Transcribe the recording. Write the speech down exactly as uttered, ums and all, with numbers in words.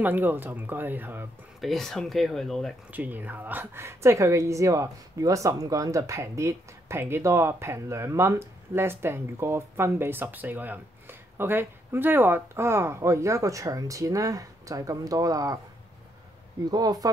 文嗰度就唔該你頭俾心機去努力鑽研下啦。即係佢嘅意思話，如果十五個人就平啲，平幾多啊？平兩蚊，less than 如果我分俾十四個人。OK，咁即係話啊，我而家個長錢咧就係咁多啦。如果我分